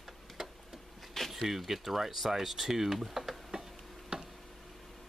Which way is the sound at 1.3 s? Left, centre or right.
Centre.